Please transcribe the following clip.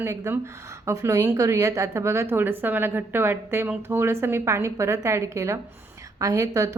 एकदम फ्लोईंग करूयात. आता बघा, थोडंसं मला घट्ट वाटतंय, मग थोडंसं मी पाणी परत ॲड केलं आहे. तर.